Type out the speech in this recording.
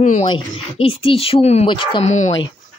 Мой, истичумбочка мой.